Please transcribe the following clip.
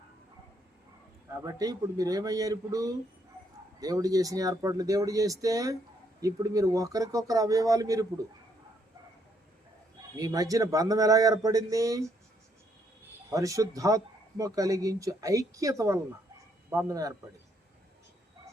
కాబట్టి ఇప్పుడు మీరు ఏమయ్యారు? ఇప్పుడు దేవుడు చేసిన ఏర్పాట్లు దేవుడు చేస్తే ఇప్పుడు మీరు ఒకరికొకరు అవయవాలు. మీరు ఇప్పుడు మీ మధ్యన బంధం ఎలా ఏర్పడింది? పరిశుద్ధాత్మ కలిగించు ఐక్యత వలన బంధం ఏర్పడింది.